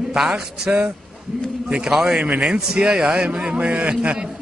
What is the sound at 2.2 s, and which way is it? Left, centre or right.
A man's voice, right.